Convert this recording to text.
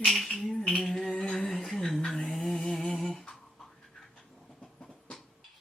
그래.